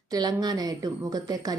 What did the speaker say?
തിളങ്ങാനായിട്ടും മുഖത്തെ.